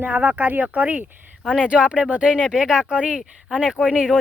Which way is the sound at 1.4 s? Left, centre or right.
Right.